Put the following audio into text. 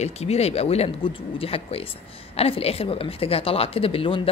الكبيرة يبقى well and good، ودي حاجة كويسة. أنا في الآخر ببقى محتاجاها طالعه كده باللون ده.